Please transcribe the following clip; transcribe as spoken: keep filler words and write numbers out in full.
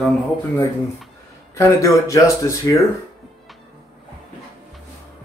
I'm hoping I can kind of do it justice here.